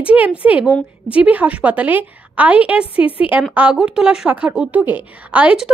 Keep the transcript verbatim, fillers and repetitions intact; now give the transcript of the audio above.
GMC এবং GB হাসপাতালে আইএসসিসিএম আগরতলা শাখার উদ্যোগে আয়োজিত।